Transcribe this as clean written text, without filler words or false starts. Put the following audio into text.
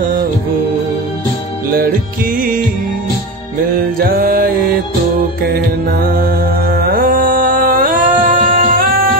वो लड़की मिल जाए तो कहना।